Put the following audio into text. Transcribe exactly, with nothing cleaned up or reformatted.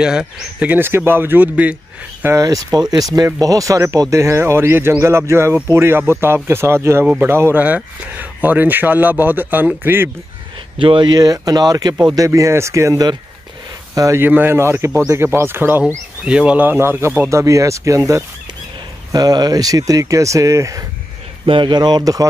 है, लेकिन इसके बावजूद भी इस इसमें बहुत सारे पौधे हैं और ये जंगल अब जो है वो पूरी आबोताब के साथ जो है वो बड़ा हो रहा है। और इंशाअल्लाह बहुत अनकरीब जो है ये अनार के पौधे भी हैं इसके अंदर। ये मैं अनार के पौधे के पास खड़ा हूँ, ये वाला अनार का पौधा भी है इसके अंदर। इसी तरीके से मैं अगर और दिखा।